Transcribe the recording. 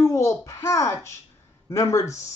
Dual patch, numbered